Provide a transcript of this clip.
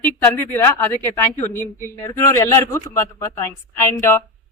ತಂದಿದ್ದೀರಾ, ಅದಕ್ಕೆ thank you. ನಿಮ್ ಇಲ್ಲಿ ನೆರೆದಿರೋರು ಎಲ್ಲರಿಗೂ ತುಂಬಾ ತುಂಬಾ thanks. And.